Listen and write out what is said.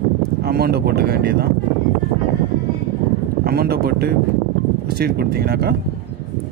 அமௌண்ட்டை போட்டுக்க வேண்டியதுதான். அமௌண்ட்டை போட்டு ப்ரொசீட் கொடுத்தீங்கன்னாக்கா.